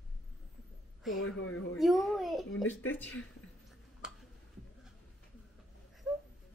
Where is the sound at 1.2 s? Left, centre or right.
Left.